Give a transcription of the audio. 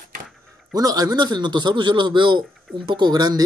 Bueno, al menos el Nothosaurus yo los veo un poco grande.